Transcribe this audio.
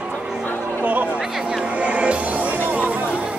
아니, 아니야.